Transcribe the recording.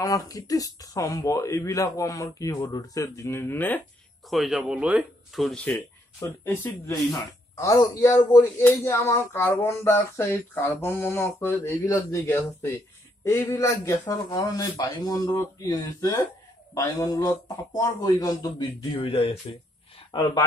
আমাৰ কীৰ্তিস্তম্ভ, এইবিলাকো আমাৰ কি হ'ব ধৰিছে? দিনে দিনে ক্ষয় যাবলৈ ধৰিছে। এচিড ৰেইন হয়। আৰু ইয়াৰ উপৰি এই যে আমাৰ carbon dioxide, carbon monoxide, এইবিলাক যে গেছ আছে, এইবিলাক গেছৰ কাৰণে বায়ুমণ্ডলত কি হৈছে? বায়ুমণ্ডলত তাপৰ পৰিমাণটো বৃদ্ধি হৈ যাই আছে। আৰু।